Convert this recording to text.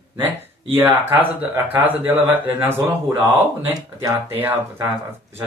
Né? E a casa dela é na zona rural, né? Tem a terra, já.